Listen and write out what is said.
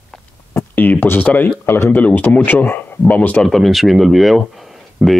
Y pues estar ahí, a la gente le gustó mucho. Vamos a estar también subiendo el video de